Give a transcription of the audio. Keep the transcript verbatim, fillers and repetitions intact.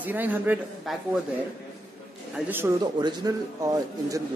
Z nine hundred back over there. I'll just show you the original uh, engine block.